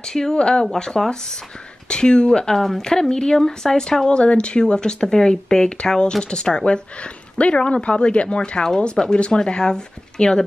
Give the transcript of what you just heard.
Two washcloths, two kind of medium sized towels, and then two of just the very big towels just to start with. Later on, we'll probably get more towels, but we just wanted to have, you know, the